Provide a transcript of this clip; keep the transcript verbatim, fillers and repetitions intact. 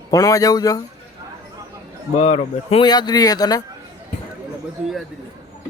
ભણવા જવું જો? બરોબર. હું યાદ રહીએ તને? બધું યાદ રહે.